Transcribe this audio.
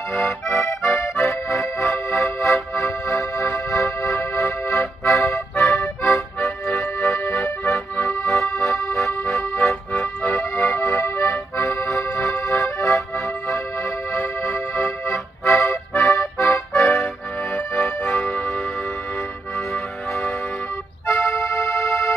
(no speech)